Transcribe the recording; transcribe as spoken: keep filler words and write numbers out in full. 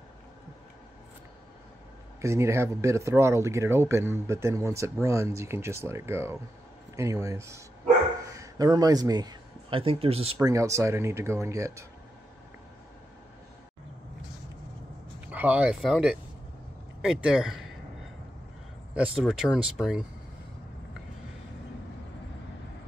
Because you need to have a bit of throttle to get it open, but then once it runs, you can just let it go. Anyways, that reminds me, I think there's a spring outside I need to go and get. Hi, I found it. Right there. That's the return spring.